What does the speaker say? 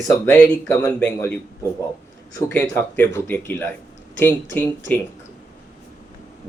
It's a very common Bengali proverb. সুখে থাকতে ভূতে কিলায়। Think, think, think.